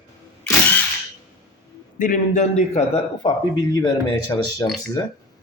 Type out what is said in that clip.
Dilimin döndüğü kadar ufak bir bilgi vermeye çalışacağım size.